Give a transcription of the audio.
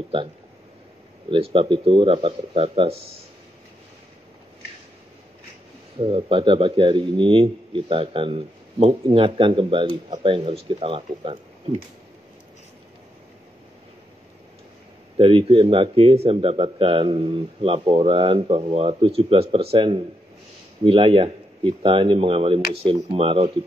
Hutan. Oleh sebab itu, rapat terbatas pada pagi hari ini kita akan mengingatkan kembali apa yang harus kita lakukan. Dari BMKG saya mendapatkan laporan bahwa 17% wilayah kita ini mengalami musim kemarau di